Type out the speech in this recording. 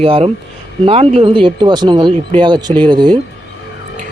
அதிகாரம் 4-8 வசனங்கள் இப்படியாக சொல்கிறது.